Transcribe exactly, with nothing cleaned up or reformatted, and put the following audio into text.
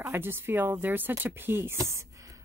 I just feel there's such a peace.